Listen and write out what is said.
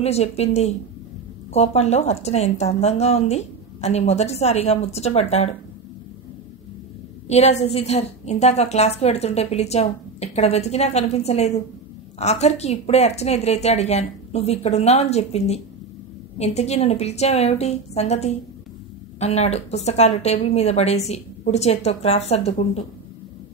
చెప్పింది. కోపంలో అర్చన ఎంత అందంగా ఉంది అని మొదటిసారిగా ముచ్చటపడ్డాడు. ఈరా శశిధర్, ఇందాక క్లాస్కి పెడుతుంటే పిలిచావు, ఎక్కడ వెతికినా కనిపించలేదు. ఆఖరికి ఇప్పుడే అర్చన ఎదురైతే అడిగాను, నువ్వు ఇక్కడున్నావని చెప్పింది. ఇంతకీ నన్ను పిలిచావేమిటి సంగతి అన్నాడు పుస్తకాలు టేబుల్ మీద పడేసి కుడి చేత్తో క్రాఫ్ సర్దుకుంటూ.